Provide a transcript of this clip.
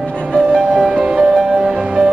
(no speech)